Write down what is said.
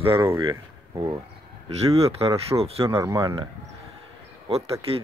Здоровье. Вот. Живет хорошо, все нормально. Вот такие.